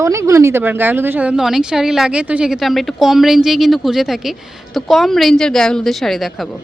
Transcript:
অনেকগুলো নিতে পারেন। গায়ে হলুদের সাধারণত অনেক শাড়ি লাগে, তো সেক্ষেত্রে আমরা একটু কম রেঞ্জেই কিন্তু খুঁজে থাকি। তো কম রেঞ্জের গায়ে হলুদের শাড়ি দেখাবো।